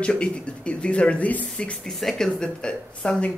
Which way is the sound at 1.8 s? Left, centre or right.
Centre.